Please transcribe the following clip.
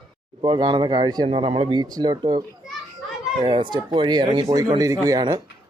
ഇപ്പോൾ കാണുന്ന കാഴ്ച എന്ന് പറഞ്ഞാൽ നമ്മൾ ബീച്ചിലോട്ട് സ്റ്റെപ്പ് വഴി ഇറങ്ങിപ്പോയിക്കൊണ്ടിരിക്കുകയാണ്.